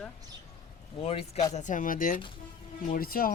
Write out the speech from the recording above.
মরিচ গাছ আছে আমাদের, মরিচও।